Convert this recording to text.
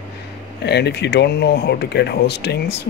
And if you don't know how to get hostings,